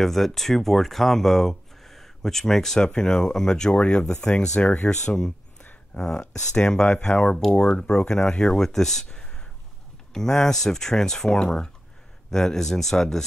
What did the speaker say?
Of the two board combo, which makes up, you know, a majority of the things there. Here's some standby power board broken out here with this massive transformer that is inside the